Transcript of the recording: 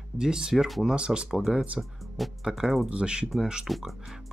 Здесь сверху у нас располагается вот такая вот защитная штука.